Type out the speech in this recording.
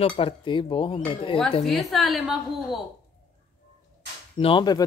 Lo partí vos, hombre. No, así sale más jugo. No, hombre, pero.